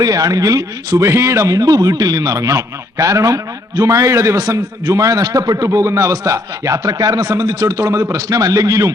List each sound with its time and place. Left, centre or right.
0.0 s a man's voice: right